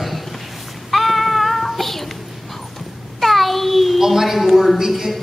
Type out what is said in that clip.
Almighty Lord, we get